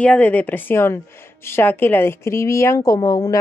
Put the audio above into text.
De depresión, ya que la describían como una